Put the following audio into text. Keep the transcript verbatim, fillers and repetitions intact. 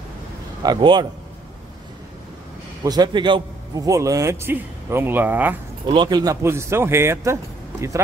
Agora, você vai pegar o, o volante, vamos lá, coloca ele na posição reta e